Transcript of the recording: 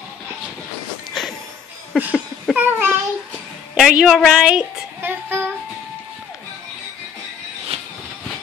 All right. Are you all right? Uh-huh.